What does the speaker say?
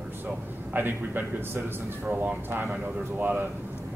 So I think we've been good citizens for a long time. I know there's a lot of